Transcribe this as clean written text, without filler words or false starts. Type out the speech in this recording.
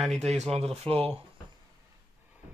Diesel under the floor.